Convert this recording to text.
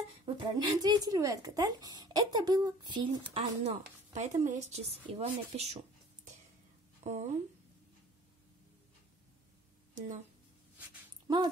Вы правильно ответили, вы отгадали. Это был фильм «Оно». Поэтому я сейчас его напишу. Оно. Молодцы.